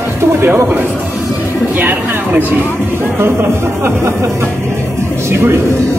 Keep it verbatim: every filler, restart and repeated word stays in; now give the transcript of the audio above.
ビットコインってやばくないですか？やるな、俺し。渋い。